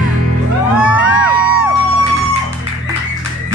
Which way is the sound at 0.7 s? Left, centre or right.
Centre.